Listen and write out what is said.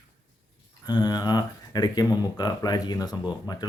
ആ ഇടയ്ക്ക് മമ്മൂക്ക പ്ലേ ചെയ്യുന്ന സംഭവം. മറ്റുള്ള